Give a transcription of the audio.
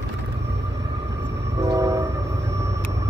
(no speech)